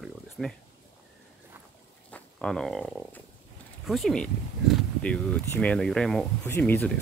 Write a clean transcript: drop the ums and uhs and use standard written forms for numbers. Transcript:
るようですね。伏見っていう地名の由来も伏水です。